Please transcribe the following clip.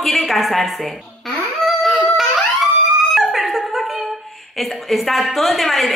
Quieren casarse. Pero está todo aquí. Está todo el tema del...